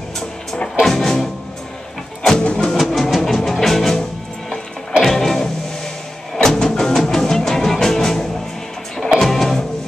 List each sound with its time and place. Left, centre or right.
0.7 s music: centre
2.3 s music: centre
2.7 s music: centre
5.0 s music: centre